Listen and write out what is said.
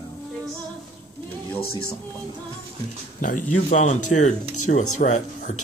You'll see something. Now, you volunteered through a threat or